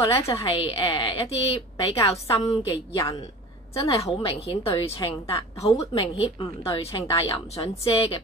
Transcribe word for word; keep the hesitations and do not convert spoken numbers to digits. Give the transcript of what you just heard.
個咧就係、誒、一啲比較深嘅印，真係好明顯對稱，但好明顯唔對稱，但係又唔想遮嘅。